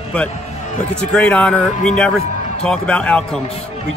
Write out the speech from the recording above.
But look, it's a great honor. We never talk about outcomes.